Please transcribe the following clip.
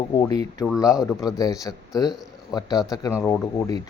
കൂടിയിട്ടുള്ള ഒരു പ്രദേശത്ത്, വറ്റാത്ത കിണറോട് കൂടിയിട്ടുള്ള.